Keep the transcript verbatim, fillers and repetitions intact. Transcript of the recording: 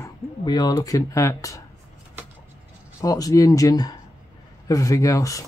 We are looking at parts of the engine, everything else.